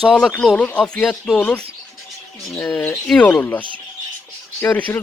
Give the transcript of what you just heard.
Sağlıklı olur, afiyetli olur, iyi olurlar. Görüşürüz.